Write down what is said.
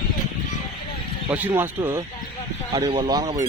Basheer master అడే వాళ్ళు లోనగా పోయి.